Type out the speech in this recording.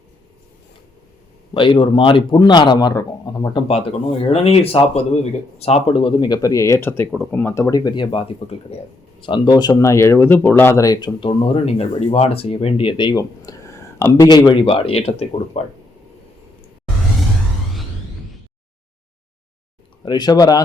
வயிறு ஒரு மாதிரி புண்ணாற மாதிரி இருக்கும், அதை மட்டும் பார்த்துக்கணும். இளநீர் சாப்பிடுவது மிகப்பெரிய ஏற்றத்தை கொடுக்கும். மற்றபடி பெரிய பாதிப்புகள் கிடையாது. சந்தோஷம்னா 70, பொருளாதார ஏற்றம் 90. நீங்கள் வழிபாடு செய்ய வேண்டிய தெய்வம் அம்பிகை வழிபாடு ஏற்றத்தை கொடுப்பாள். ரிஷப.